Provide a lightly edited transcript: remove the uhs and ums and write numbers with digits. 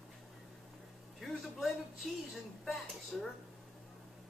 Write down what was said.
Choose a blend of cheese and fat, sir.